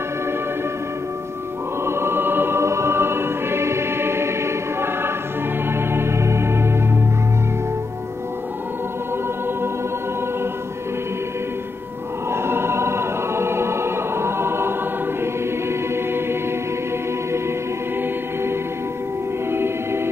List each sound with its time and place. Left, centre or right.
1.9 s choir: right
5.7 s music: right
12.3 s choir: right
15.7 s music: right
19.5 s music: right